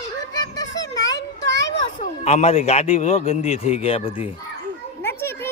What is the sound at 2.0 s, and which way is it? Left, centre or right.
A man's voice, left.